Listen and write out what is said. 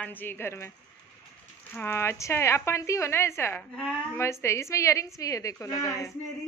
जी घर में। हाँ, अच्छा है। आप पहनती हो ना ऐसा? हाँ। मस्त है। इसमें इयरिंग्स भी है, देखो लगा है। इसमें।